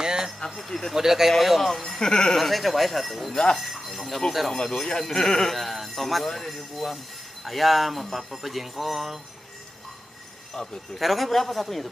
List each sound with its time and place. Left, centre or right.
0.0 s a sound: right
0.6 s a man's voice: centre
0.9 s speech: centre
1.7 s a man's voice: centre
2.0 s speech: left
2.3 s speech: centre
4.6 s a man's voice: centre
5.5 s speech: centre
10.5 s speech: centre
11.0 s speech: centre